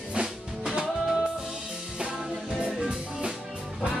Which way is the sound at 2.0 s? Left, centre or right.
Right.